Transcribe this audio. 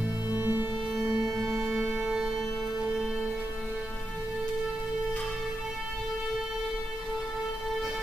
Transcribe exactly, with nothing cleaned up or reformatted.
(no speech)